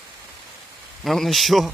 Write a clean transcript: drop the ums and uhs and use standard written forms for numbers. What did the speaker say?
А вона що?